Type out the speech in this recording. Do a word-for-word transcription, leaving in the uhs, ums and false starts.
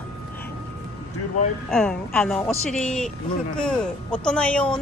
Dude wipe? うん、あのお尻拭く大人用。